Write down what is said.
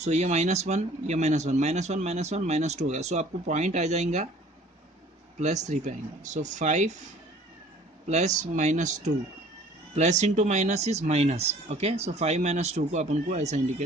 सो ये -1, ये -1, -1 -1 -2 हो गया। सो आपको पॉइंट आ जाएगा +3 पे आएगा। So 5 plus -2, plus into minus is minus, okay. So 5 minus 2 को अपन को ऐसा इंडिकेट।